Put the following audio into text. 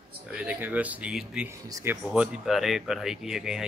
और ये देखें व्यूअर्स, स्लीव भी इसके बहुत ही प्यारे कढ़ाई किए गए हैं।